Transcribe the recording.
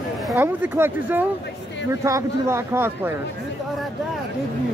I'm with the Collector Zone. We're talking to a lot of cosplayers. You thought I died, didn't you?